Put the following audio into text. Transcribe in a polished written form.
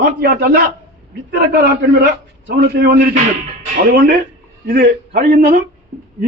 പാർട്ടിയായിട്ടല്ല, ഇത്തരക്കാരായിട്ടാണ് ഇവിടെ സമരത്തിന് വന്നിരിക്കുന്നത്. അതുകൊണ്ട് ഇത് കഴിയുന്നതും.